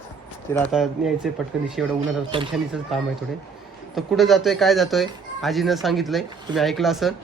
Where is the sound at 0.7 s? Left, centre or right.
Centre.